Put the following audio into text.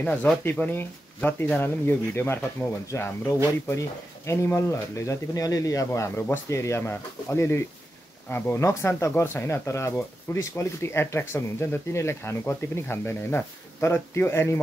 होइन, जतिजनाले पनि यो भिडियो मार्फत म भन्छु, हाम्रो वरिपरि एनिमलहरूले जति पनि अलिअलि अब हाम्रो बस्ती एरियामा अलिअलि अब नोक्सान त गर्छ होइन, तर अब टुरिस्टको अलिकति एट्र्याक्सन हुन्छ नि त, तिनीहरूले खानु कति पनि खाँदैन होइन, तर त्यो एनिमल।